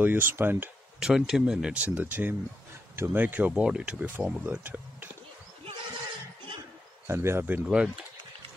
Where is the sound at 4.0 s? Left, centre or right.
Right.